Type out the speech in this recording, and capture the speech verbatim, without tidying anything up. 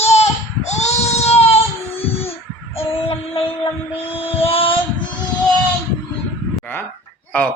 E F G L M L M B A G A G.